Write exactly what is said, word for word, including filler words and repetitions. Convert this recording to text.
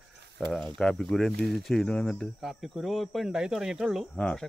ആ, കാപ്പിക്കുരു എന്ത് ചെയ്യുന്നു എന്നിട്ട്? കാപ്പിക്കുരു ഇപ്പൊ ഉണ്ടായി തുടങ്ങിയിട്ടുള്ളൂ. ആ. പക്ഷെ.